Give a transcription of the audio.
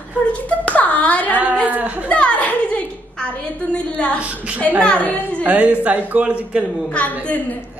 ഇതിപ്പോ ആരാണ്, ഇതാരാണ് ചോദിക്കും, അറിയത്തുന്നില്ല, എന്നെ അറിയുമെന്ന് ചോദിക്കും. അതായത് സൈക്കോളജിക്കൽ മൂവ്മെന്റ്. അതന്നെ.